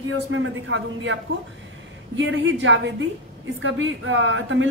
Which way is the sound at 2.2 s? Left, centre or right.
Right.